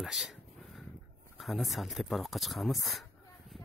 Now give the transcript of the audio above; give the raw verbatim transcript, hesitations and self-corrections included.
Qani sal teparoqqa chiqamiz.